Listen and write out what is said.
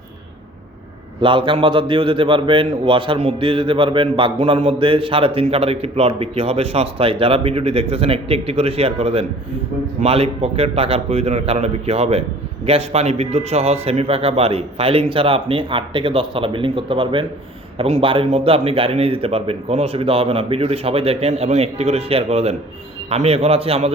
লালখান বাজার দিয়েও যেতে পারবেন, ওয়াসার মধ্যে দিয়েও যেতে পারবেন। বাগগুনার মধ্যে 3.5 কাঠার একটি প্লট বিক্রি হবে সস্তায়। যারা ভিডিওটি দেখতেছেন একটি একটি করে শেয়ার করে দেন। মালিক পক্ষের টাকার প্রয়োজনের কারণে বিক্রি হবে। গ্যাস, পানি, বিদ্যুৎ সহ সেমি পাকা বাড়ি, ফাইলিং ছাড়া আপনি 8 থেকে 10 তলা বিল্ডিং করতে পারবেন এবং বাড়ির মধ্যে আপনি গাড়ি নিয়ে যেতে পারবেন, কোনো অসুবিধা হবে না। ভিডিওটি সবাই দেখেন এবং একটি করে শেয়ার করে দেন। আমি এখন আছি আমাদের।